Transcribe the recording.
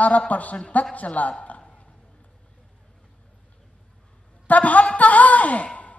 18% तक चला था। तब हम कहाँ हैं?